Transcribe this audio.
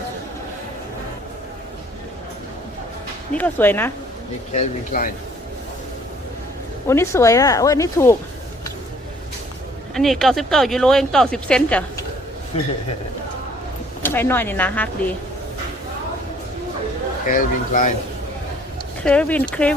นี่ก็สวยนะ นี่ Calvin Klein. โอ้นี่สวยอะโอ้ยอันนี้ถูก อันนี้99 ยูโรเอง90 เซนต์จ้ะ ไปหน่อยนี่นะฮักดี Calvin Klein. Calvin.